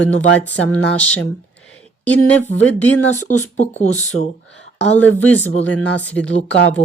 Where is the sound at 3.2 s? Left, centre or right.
Left.